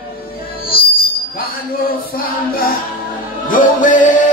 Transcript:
Vanofamba nowe.